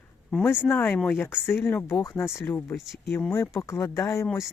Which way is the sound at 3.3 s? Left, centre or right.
Left.